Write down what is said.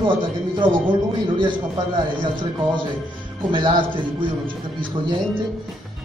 Volta che mi trovo con lui non riesco a parlare di altre cose come l'arte, di cui io non ci capisco niente.